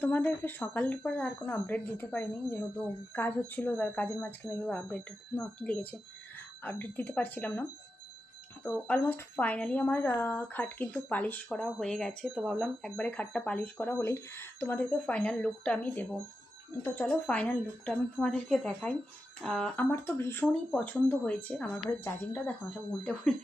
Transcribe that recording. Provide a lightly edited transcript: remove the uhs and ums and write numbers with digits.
তোমাদেরকে সকালের পর আর কোনো আপডেট দিতে পারিনি, যেহেতু কাজ হচ্ছিলো, তার কাজের মাঝখানে এভাবে আপডেট কী লেগেছে, আপডেট দিতে পারছিলাম না। তো অলমোস্ট ফাইনালি আমার খাট কিন্তু পালিশ করা হয়ে গেছে। তো ভাবলাম একবারে খাটটা পালিশ করা হলেই তোমাদেরকে ফাইনাল লুকটা আমি দেবো। তো চলো ফাইনাল লুকটা আমি তোমাদেরকে দেখাই। আমার তো ভীষণই পছন্দ হয়েছে। আমার ঘরের জাজিমটা দেখো না, সব উল্টে উল্টে।